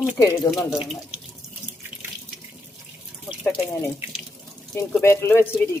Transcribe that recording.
ഒന്ന് കഴുകുന്നുണ്ട് നന്നായിട്ട്. മുട്ടൊക്കെ ഞാനേ ഇൻക്യുബേറ്ററിൽ വെച്ച്.